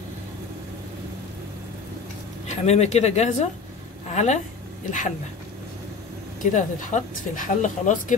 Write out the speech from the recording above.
حمامه كده جاهزة على الحلة كده، هتتحط في الحلة خلاص كده.